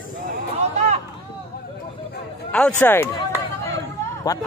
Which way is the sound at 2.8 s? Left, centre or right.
Centre.